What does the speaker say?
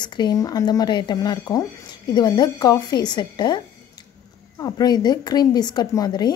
Ice cream அந்த மாதிரி ஐட்டம்லாம் இருக்கும். இது வந்து காஃபி செட்டு. அப்புறம் இது க்ரீம் பிஸ்கட் மாதிரி.